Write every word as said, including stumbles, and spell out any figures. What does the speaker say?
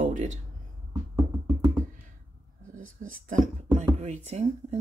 Folded. I'm just going to stamp my greeting.